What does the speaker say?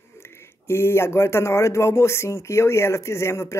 E agora tá na hora do almocinho que eu e ela fizemos para.